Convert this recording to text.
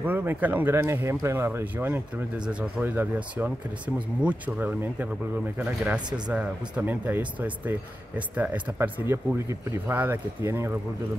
República Dominicana es un gran ejemplo en la región en términos de desarrollo de aviación. Crecimos mucho realmente en República Dominicana gracias justamente a esto, esta parceria pública y privada que tiene en República Dominicana.